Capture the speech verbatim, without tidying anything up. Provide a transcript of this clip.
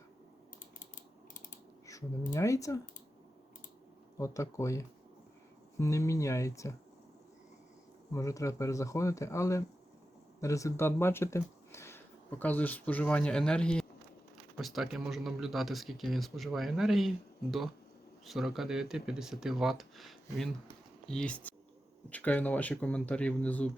Що, не міняється? Отакої. Не міняється. Може, треба перезаходити, але результат бачите. Показує споживання енергії. Ось так я можу наблюдати, скільки він споживає енергії. До сорока дев'яти п'ятдесяти ват він їсть. Чекаю на ваші коментарі внизу.